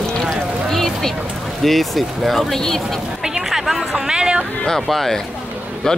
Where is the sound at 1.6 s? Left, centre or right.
Centre.